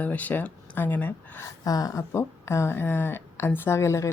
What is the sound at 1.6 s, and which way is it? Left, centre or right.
Speech, left.